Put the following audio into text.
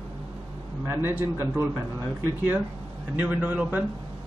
Manage in control panel. I will click here, a new window will open.